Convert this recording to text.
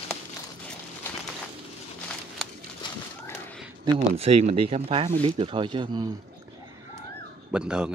Nếu mà mình xuyên mình đi khám phá mới biết được thôi chứ bình thường.